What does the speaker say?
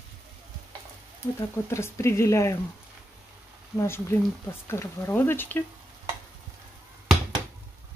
Вот так вот распределяем наш блин по сковородочке.